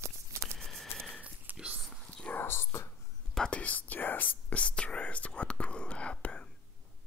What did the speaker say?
It's just, but it's just stress what could happen.